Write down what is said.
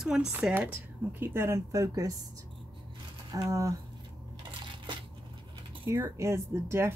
One set. We'll keep that unfocused. Here is the